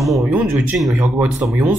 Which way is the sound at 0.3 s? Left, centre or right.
Right.